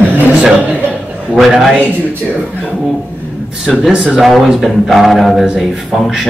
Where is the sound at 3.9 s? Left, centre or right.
Right.